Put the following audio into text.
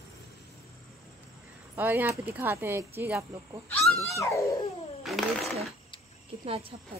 और यहाँ पे दिखाते हैं एक चीज़ आप लोग को, ये देखिए ये मिर्च है, कितना अच्छा फल।